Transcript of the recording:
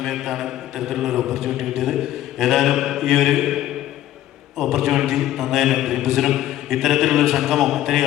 സമയത്താണ് ഇത്തരത്തിലുള്ളൊരു ഓപ്പർച്യൂണിറ്റി കിട്ടിയത്. ഏതായാലും ഈ ഒരു ഓപ്പർച്യൂണിറ്റി തന്നതിനും ഡ്രീംസിനും ഇത്തരത്തിലുള്ളൊരു സംഗമം ഇത്രയും.